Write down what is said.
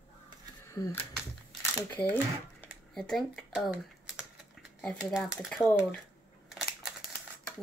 Okay, I think, oh, I forgot the code.